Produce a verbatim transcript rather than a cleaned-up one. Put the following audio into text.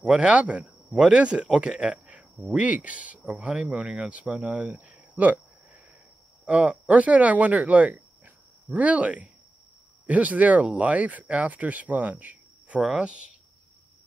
What happened? What is it? Okay, weeks of honeymooning on Sponge Island. Look, uh, Earthman, I wonder, like, really? Is there life after Sponge for us?